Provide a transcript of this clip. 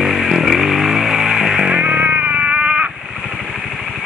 (no speech)